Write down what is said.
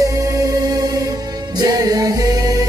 जय हे.